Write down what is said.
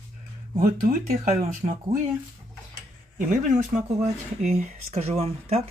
Готуйте, хай вам смакує. І ми будемо смакувати. І скажу вам так.